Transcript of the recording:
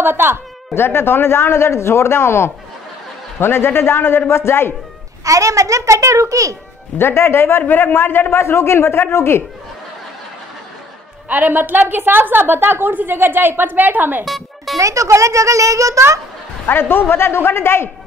बता। जटे थोने जाणो जटे छोड़ देवां मो। थोने जटे जाणो जटे बस जाई। अरे मतलब कटे रुकी? जटे ड्राइवर ब्रेक मार जटे बस रुकी न पछे कटे रुकी। अरे मतलब कि साफ साफ बता कौन सी जगह जाई, पछे बैठ हमें। नहीं तो गलत जगह ले गयो तो? अरे तू बता तू कटे जाई?